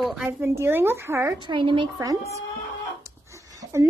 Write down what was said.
I've been dealing with her, trying to make friends. And